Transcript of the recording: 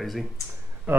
Crazy.